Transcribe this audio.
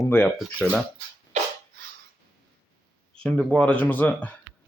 Bunu da yaptık şöyle. Şimdi bu aracımızı